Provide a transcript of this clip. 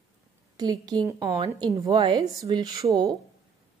Clicking on invoice will show